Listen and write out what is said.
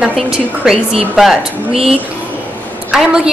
Nothing too crazy, but I am looking